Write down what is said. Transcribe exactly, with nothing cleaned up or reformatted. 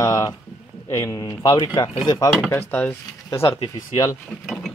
En fábrica, es de fábrica, esta es, es artificial.